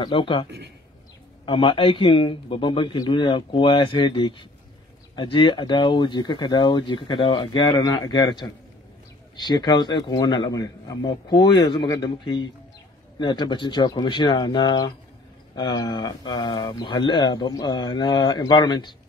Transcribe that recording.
Ɗauka, amma aikin Babban Bankin Duniya kowa ya sayar da yake, a je a dawo, je ka dawo, je ka dawo, a gyara na, a gyara can, shi ya kawo tsaikon wannan al'amarin. Amma ko yanzu magana da muke yi, ina tabbacin cewa kwamishina na environment.